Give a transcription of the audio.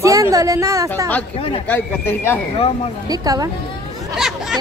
Haciéndole nada está. Sí, cabal.